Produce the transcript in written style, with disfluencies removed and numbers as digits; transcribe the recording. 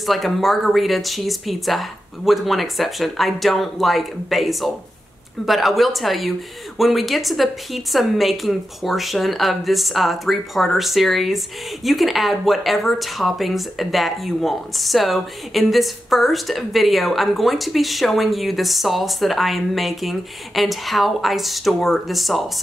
Like a margherita cheese pizza, with one exception. I don't like basil. But I will tell you, when we get to the pizza making portion of this three-parter series, you can add whatever toppings that you want. So in this first video, I'm going to be showing you the sauce that I am making and how I store the sauce.